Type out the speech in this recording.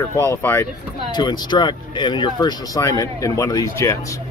Qualified to instruct in your first assignment in one of these jets.